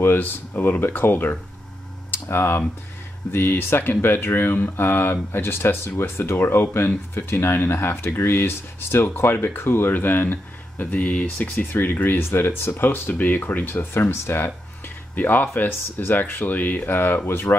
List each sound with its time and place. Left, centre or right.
0.0 s speech: left
2.0 s computer keyboard: left
3.3 s speech: left
15.1 s speech: left